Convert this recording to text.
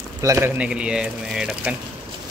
Plug रखने के लिए है इसमें ढक्कन।